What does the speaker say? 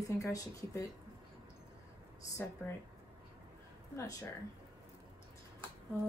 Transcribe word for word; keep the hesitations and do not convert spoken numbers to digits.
I think I should keep it separate. I'm not sure.